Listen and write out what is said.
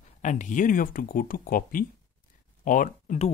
And here you have to go to copy or do.